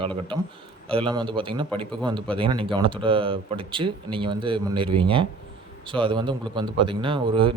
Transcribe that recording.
காலகட்டம். அது இல்லாமல் வந்து பார்த்திங்கன்னா படிப்புக்கும் வந்து பார்த்திங்கன்னா நீங்கள் கவனத்தோட படித்து நீங்கள் வந்து முன்னேறுவீங்க. ஸோ அது வந்து உங்களுக்கு வந்து பார்த்திங்கன்னா ஒரு.